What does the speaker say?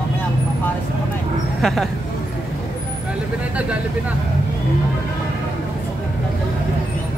Mamaya, magpapares na kami. Jollibee na ito, Jollibee na.